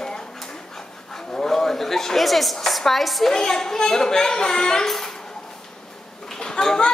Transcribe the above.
Oh, delicious. Is it spicy? A little bit, not too much. Then we